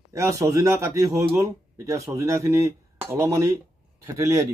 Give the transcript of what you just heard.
এয়া ছজিনা কাটি হৈ গ'ল। এতিয়া ছজিনাখিনি অলপমানি থেতেলিয়াই দিম।